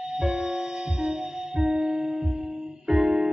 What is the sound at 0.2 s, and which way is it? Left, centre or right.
Music, centre.